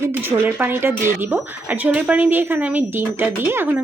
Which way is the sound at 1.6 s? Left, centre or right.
Right.